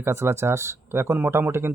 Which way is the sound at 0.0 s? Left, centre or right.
Right.